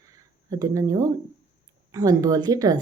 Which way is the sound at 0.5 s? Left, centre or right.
Centre.